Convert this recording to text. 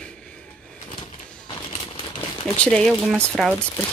Eu tirei algumas fraldas porque